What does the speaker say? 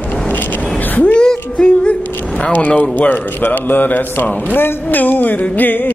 I don't know the words, but I love that song. Let's do it again.